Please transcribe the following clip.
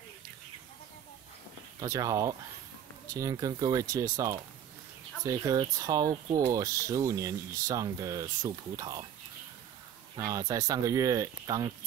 大家好，今天跟各位介绍这棵超过15年以上的树葡萄。那在上个月刚。